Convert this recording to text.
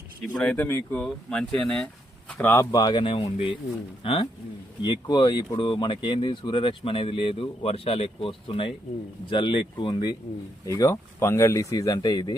ఇప్పుడైతే మీకు మంచిగానే క్రాప్ బాగానే ఉంది. ఎక్కువ ఇప్పుడు మనకేంది సూర్యరశ్మి అనేది లేదు, వర్షాలు ఎక్కువ వస్తున్నాయి, జల్లు ఎక్కువ ఉంది. ఇగో ఫంగల్ డిసీజ్ అంటే ఇది.